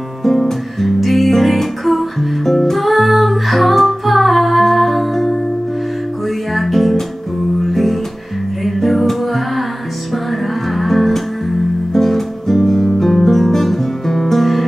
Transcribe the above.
Diriku menghampa, ku yakin pulih rindu asmara.